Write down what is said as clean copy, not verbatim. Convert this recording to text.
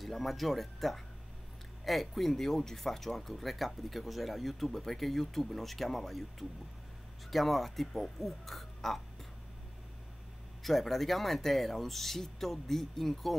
La maggiore età. E quindi oggi faccio anche un recap di che cos'era YouTube, perché YouTube non si chiamava YouTube, si chiamava tipo Hook Up, cioè praticamente era un sito di incontri.